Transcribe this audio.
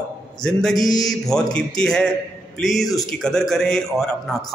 ज़िंदगी बहुत कीमती है, प्लीज़ उसकी कदर करें और अपना।